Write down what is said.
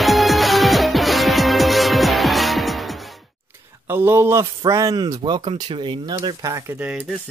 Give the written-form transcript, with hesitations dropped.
Alola friends, welcome to another Pack-A-Day. This